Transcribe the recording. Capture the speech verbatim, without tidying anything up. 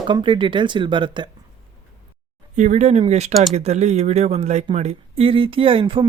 Complete details ಇಲ್ಲಿ ಬರುತ್ತೆ. ಈ ವಿಡಿಯೋ ನಿಮಗೆ ಇಷ್ಟ ಆಗಿದ್ದಲ್ಲಿ ಈ ವಿಡಿಯೋಗೊಂದು ಲೈಕ್ ಮಾಡಿ. ಈ ರೀತಿಯ ಇನ್ಫಾರ್ಮೇಷನ್.